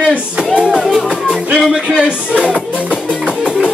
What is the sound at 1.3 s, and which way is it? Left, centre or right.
Speech, centre.